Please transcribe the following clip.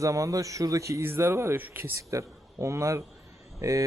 Zamanda şuradaki izler var ya, şu kesikler. Onlar.